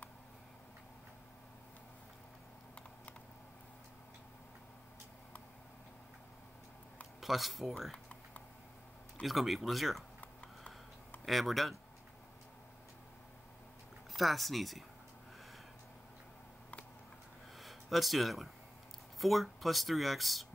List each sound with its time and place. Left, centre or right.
7.2 s speech: centre
9.2 s speech: centre
10.4 s a sound: left
11.2 s speech: centre
14.1 s speech: centre
17.6 s a sound: centre
19.1 s speech: centre